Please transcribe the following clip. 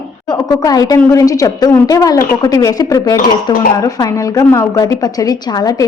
ఒక్కొక్క ఐటెం గురించి చెప్తూ ఉంటే వాళ్ళు ఒక్కొక్కటి వేసి ప్రిపేర్ చేస్తూ ఉన్నారు. ఫైనల్గా మా ఉగాది పచ్చడి చాలా.